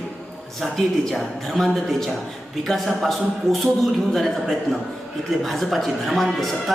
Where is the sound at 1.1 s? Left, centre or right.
Centre.